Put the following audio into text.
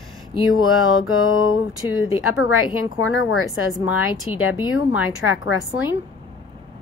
You will go to the upper right hand corner where it says My TW, My Track Wrestling.